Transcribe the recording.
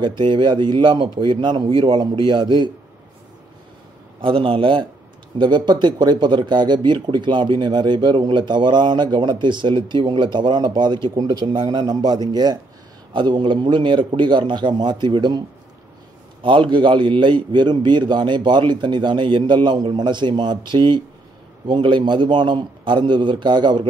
தேவை. அது இல்லாமல் போயிருந்தா நம்ம உயிர் வாழ முடியாது. அதனால் இந்த வெப்பத்தை குறைப்பதற்காக பீர் குடிக்கலாம் அப்படின்னு நிறைய பேர் உங்களை தவறான கவனத்தை செலுத்தி உங்களை தவறான பாதைக்கு கொண்டு சொன்னாங்கன்னா நம்பாதீங்க. அது உங்களை முழு நேர குடிகாரனாக மாற்றிவிடும். ஆல்கஹால் இல்லை, வெறும் பீர் தானே, பார்லி தண்ணி தானே என்றெல்லாம் உங்கள் மனசை மாற்றி உங்களை மதுபானம் அருந்துவதற்காக அவர்கள்.